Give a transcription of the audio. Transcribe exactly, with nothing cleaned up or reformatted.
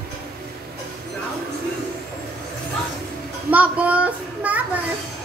Mabos. Mabos.